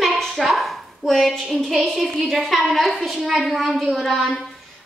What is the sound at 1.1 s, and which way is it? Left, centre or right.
A woman's voice, centre.